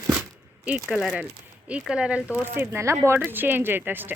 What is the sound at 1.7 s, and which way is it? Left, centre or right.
Speech, centre.